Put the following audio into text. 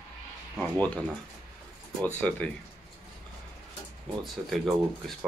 А вот она. Вот с этой голубкой.